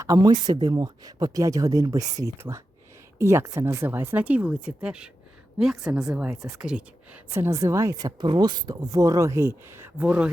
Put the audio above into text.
А ми сидимо по 5 годин без світла. І як це називається? На тій вулиці теж. Ну як це називається, скажіть? Це називається просто вороги. Вороги.